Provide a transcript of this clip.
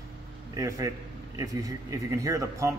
If you can hear the pump